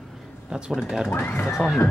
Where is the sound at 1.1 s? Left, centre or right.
Left.